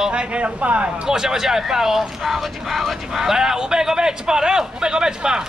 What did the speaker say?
来，200。我啥物食100哦。来啊，有买阁买100了，有买阁买100。